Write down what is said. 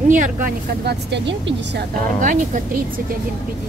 Не органика 21,50, а органика 31,50.